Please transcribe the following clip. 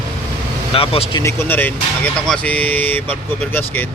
Tapos chinik ko na rin, nakita ko nga si valve cover gasket.